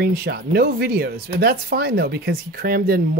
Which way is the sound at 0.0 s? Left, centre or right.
Right.